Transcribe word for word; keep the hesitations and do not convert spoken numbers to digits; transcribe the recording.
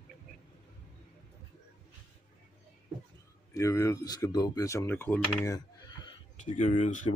ये व्यूअर्स इसके दो पेज हमने खोल लिए हैं, ठीक है व्यूअर्स। इसके।